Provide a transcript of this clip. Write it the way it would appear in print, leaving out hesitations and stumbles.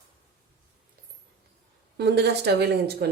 ముందుగా స్టవ్ వెలిగించుకొని.